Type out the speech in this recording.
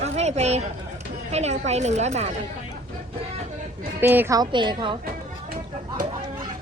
เอาให้ไป ให้นางไป100 บาทอะ เปย์เขาเปย์เขา